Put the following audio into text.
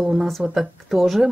У нас вот так тоже.